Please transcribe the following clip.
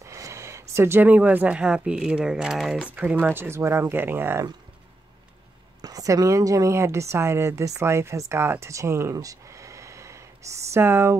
So Jimmy wasn't happy either, guys, pretty much is what I'm getting at. So me and Jimmy had decided this life has got to change. So